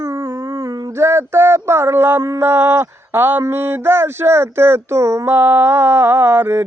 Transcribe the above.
যেতে পারলাম না আমি দেশেতে তোমার।